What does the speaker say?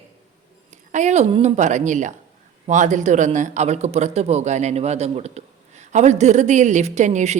അയാൾ ഒന്നും പറഞ്ഞില്ല. വാതിൽ തുറന്ന് അവൾക്ക് പുറത്തു പോകാൻ അനുവാദം കൊടുത്തു. അവൾ ധൃതിയിൽ ലിഫ്റ്റ് അന്വേഷിച്ചു.